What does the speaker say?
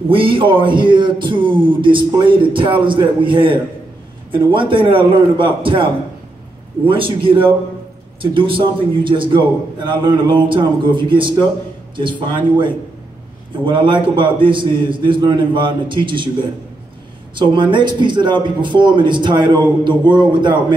We are here to display the talents that we have. And the one thing that I learned about talent, once you get up to do something, you just go. And I learned a long time ago, if you get stuck, just find your way. And what I like about this is this learning environment teaches you that. So my next piece that I'll be performing is titled, The World Without Man.